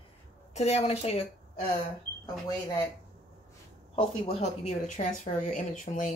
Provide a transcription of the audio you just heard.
Today I want to show you a way that hopefully will help you be able to transfer your image from laying